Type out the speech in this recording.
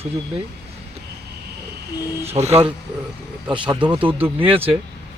সুযোগ নেই। সরকার তার সাধ্যমতো উদ্যোগ নিয়েছে।